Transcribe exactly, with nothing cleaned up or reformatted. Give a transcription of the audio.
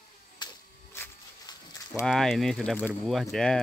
Wah, ini sudah berbuah, Jen.